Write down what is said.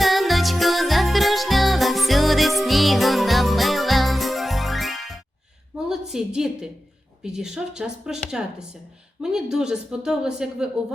Таночку закружляла, всюди снігу намела. Молодці, діти! Підійшов час прощатися. Мені дуже сподобалось, як ви уважно.